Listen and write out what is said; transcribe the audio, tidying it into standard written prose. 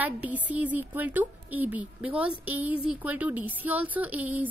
That DC is equal to EB, because A is equal to DC also, A is